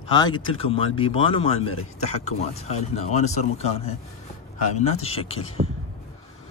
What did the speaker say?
هاي قلت لكم مال بيبان ومال مري تحكمات. هاي هنا وين يصير مكانها؟ هاي من الشكل.